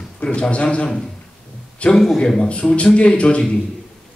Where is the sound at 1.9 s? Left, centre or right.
Centre.